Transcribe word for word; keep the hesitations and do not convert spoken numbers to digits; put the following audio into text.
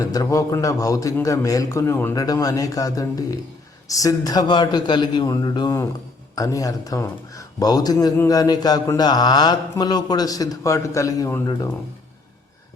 నిద్రపోకుండా భౌతికంగా మేల్కొని ఉండడం అనే కాదండి, సిద్ధపాటు కలిగి ఉండడం అని అర్థం. భౌతికంగానే కాకుండా ఆత్మలో కూడా సిద్ధపాటు కలిగి ఉండడం.